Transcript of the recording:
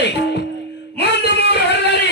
ಮುಂದೆ ಮೂರು ಹೊರದಾರಿ.